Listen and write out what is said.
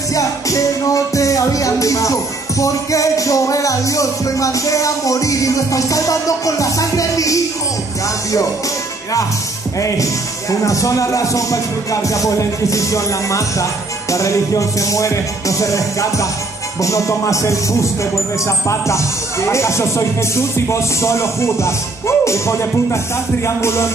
Que no te habían dicho, porque yo era Dios, yo me mandé a morir y lo estoy salvando con la sangre de mi hijo. Cambio. Ya, ey, una sola razón para explicarte, a vos la Inquisición la mata, la religión se muere, no se rescata. Vos no tomás el bus, te vuelves a pata. ¿Acaso soy Jesús y vos solo Judas? Hijo de puta, está el triángulo en